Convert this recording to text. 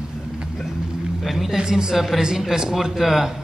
Permiteți-mi să prezint pe scurt.